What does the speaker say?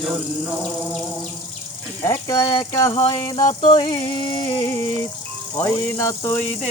জন্য। একা একা হয় না তো ঈদ, হয় না তো ঈদ।